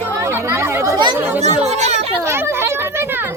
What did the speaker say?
চলবে না।